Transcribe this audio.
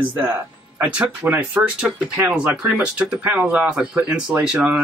Is that when I first took the panels, I pretty much took the panels off, I put insulation on.